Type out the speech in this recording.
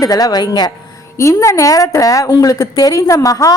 வேண்டுதலை வைங்க. இந்த நேரத்துல உங்களுக்கு தெரிந்த மகா